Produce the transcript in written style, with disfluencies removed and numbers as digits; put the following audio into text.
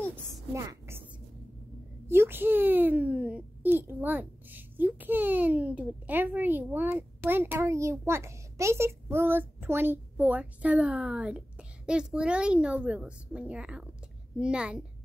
Eat snacks. You can eat lunch. You can do whatever you want, whenever you want. Basic rules 24/7. There's literally no rules when you're out. None.